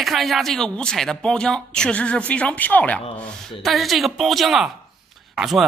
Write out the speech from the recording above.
看一下这个五彩的包浆，确实是非常漂亮。但是这个包浆啊，咋说？